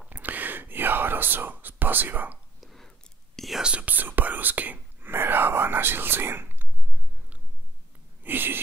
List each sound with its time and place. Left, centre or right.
0.1 s whispering: right
2.6 s whispering: centre
3.6 s whispering: right
8.2 s a sound: right